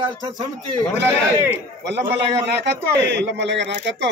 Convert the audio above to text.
రాష్ట్ర సమితి. వల్లం మల్లయ్య గారి నాయకత్వం, వల్లం మల్లయ్య గారి నాయకత్వం.